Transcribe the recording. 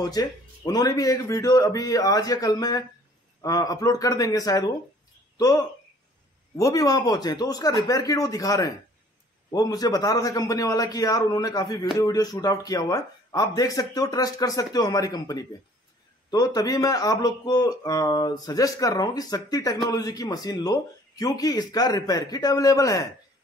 पहुंचे, उन्होंने भी एक वीडियो अभी आज या कल में अपलोड कर देंगे शायद वो, तो वो भी वहां पहुंचे, तो उसका रिपेयर किट वो दिखा रहे हैं। वो मुझे बता रहा था कंपनी वाला कि यार उन्होंने काफी video shoot out किया हुआ है, आप देख सकते हो, ट्रस्ट कर सकते हो हमारी कंपनी पे। तो तभी मैं आप लोग को सजेस्ट कर रहा हूं कि शक्ति टेक्नोलॉजी की मशीन लो, क्योंकि इसका repair kit available है।